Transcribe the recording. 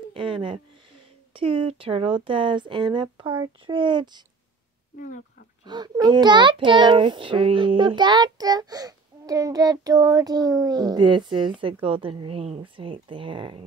And a two turtle doves and a partridge in a pear tree. Look at the golden rings. This is the golden rings right there.